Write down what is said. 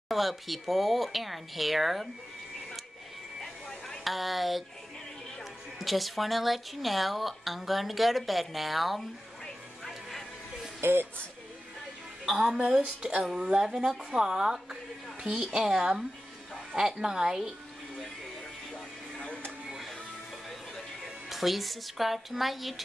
Hello people, Erin here. Just want to let you know I'm going to go to bed now. It's almost 11 o'clock p.m. at night. Please subscribe to my YouTube.